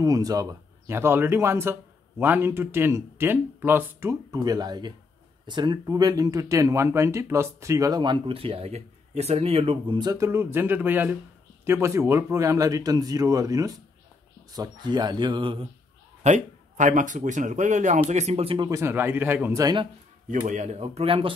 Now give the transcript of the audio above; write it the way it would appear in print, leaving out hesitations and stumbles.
हुन्छ। अब यहाँ त अलरेडी 1 छ, 1 into 10 10 plus 2 12 आयो कि। यसरी नै 12 into 10 120 plus 3 गर्दा 123 आयो कि। यसरी नै यो लुप घुम्छ, त्यो लुप जेनेरेट भइहाल्यो। त्यो पछि होल प्रोग्रामलाई रिटर्न 0 गरिदिनुहोस्, सकिहाल्यो है। 5 मार्क्सको क्वेसनहरू कहिले कहिले आउँछ कि, सिम्पल सिम्पल क्वेसनहरू आइदिरहेको हुन्छ होइन। यो भइहाल्यो। अब प्रोग्राम।